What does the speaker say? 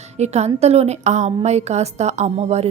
ఇక అంతలోనే ఆ అమ్మాయి కాస్త అమ్మవారి.